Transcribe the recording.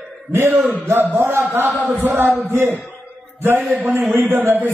मेरो बडा काकाको छोराहरू थिए, जहिले पनि विन्टर।